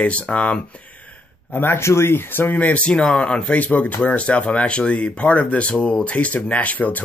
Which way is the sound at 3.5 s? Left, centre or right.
Left.